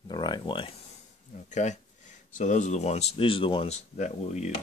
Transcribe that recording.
the right way. Okay, so those are the ones, these are the ones that we'll use.